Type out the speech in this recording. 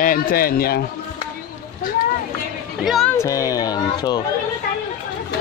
10, 10, yeah. Yeah, 10. So,